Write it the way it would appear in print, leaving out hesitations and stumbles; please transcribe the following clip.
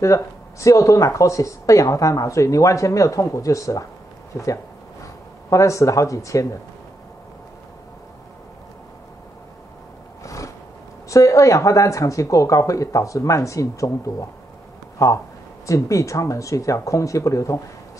就是 CO2 narcosis，二氧化碳麻醉，你完全没有痛苦就死了，就这样。后来死了好几千人。所以二氧化碳长期过高会导致慢性中毒哦。好，紧闭窗门睡觉，空气不流通。